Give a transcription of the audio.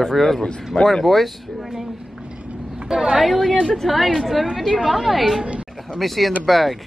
Jeffrey Osborne. Morning, boys. Morning. Why are you looking at the time? It's 7:55. Let me see in the bag.